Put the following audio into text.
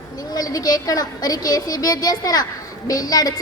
നിങ്ങളിത് കേൾക്കണം. ഒരു KCB ഉദ്യോഗസ്ഥനാ ബില്ലടച്ച്.